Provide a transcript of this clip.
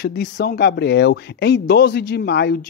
De São Gabriel em 12 de maio de